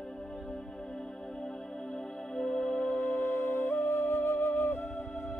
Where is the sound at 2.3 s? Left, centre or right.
Centre.